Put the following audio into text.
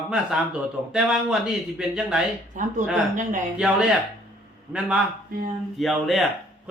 มาสามตัวตรง แต่ว่างวดนี้สิเป็นจังได สามตัวตรงจังได เที่ยวแรกแม่นบ่ แม่น เที่ยวแรก